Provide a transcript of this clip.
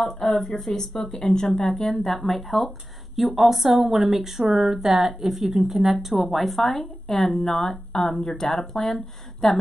Of your Facebook and jump back in. That might help. You also want to make sure that if you can connect to a Wi-Fi and not your data plan, that